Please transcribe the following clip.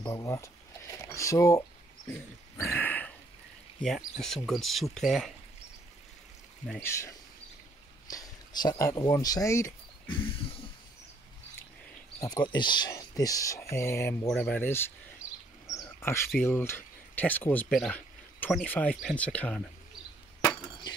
About that. So yeah, there's some good soup there. Nice. Set that to one side. I've got this whatever it is, Ashfield Tesco's bitter, 25 pence a can.